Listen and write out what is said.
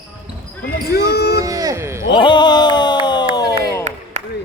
오!